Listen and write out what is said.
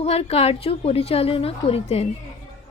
উহার কার্য পরিচালনা করিতেন।